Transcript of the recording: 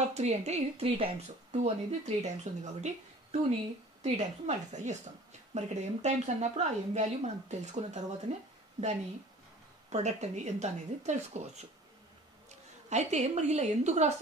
Of 3 అంటే ఇది 3 times, 2 అనేది 3 టైమ్స్ ఉంది కాబట్టి 2ని 3 టైమ్స్ మల్టిప్లై చేస్తాం. మరి ఇక్కడ ఎం టైమ్స్ అన్నప్పుడు ఆ ఎం వాల్యూ మనం తెలుసుకున్న తర్వాతనే దాని ప్రొడక్ట్ అనేది ఎంత అనేది తెలుసుకోవచ్చు. అయితే మరి ఇలా ఎందుకు రాస్తాం?